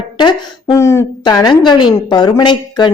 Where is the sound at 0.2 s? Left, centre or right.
Centre.